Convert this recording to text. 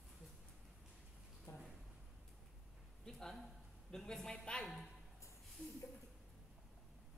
Tara. Rick An, don't waste my time.